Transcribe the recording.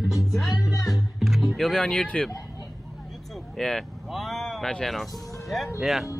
You'll be on YouTube. YouTube? Yeah. Wow. My channel. Yeah? Yeah.